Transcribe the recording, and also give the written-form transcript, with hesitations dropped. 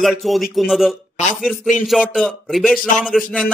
ചോദിക്കുന്നത്. കാഫിർ സ്ക്രീൻഷോട്ട് റിബേഷ് രാമകൃഷ്ണൻ എന്ന